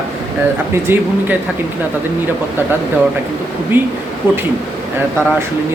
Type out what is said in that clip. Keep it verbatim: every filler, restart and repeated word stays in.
আপনি যেই ভূমিকায় থাকেন কিনা তাদের নিরাপত্তাটা দেওয়াটা কিন্তু খুবই কঠিন। তারা আসলে।